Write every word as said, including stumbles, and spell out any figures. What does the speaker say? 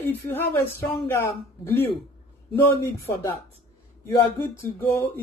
If you have a strong um, glue, no need for that. You are good to go.